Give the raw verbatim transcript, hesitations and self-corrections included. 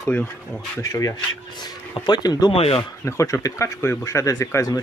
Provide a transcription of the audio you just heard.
О, знайшов ящик. А потім думаю, не хочу підкачкою, бо ще десь якась.